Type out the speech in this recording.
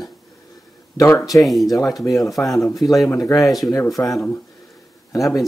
Dark chains. I like to be able to find them. If you lay them in the grass, you'll never find them. And I've been